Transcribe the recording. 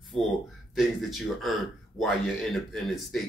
for things that you earn while you're in the state.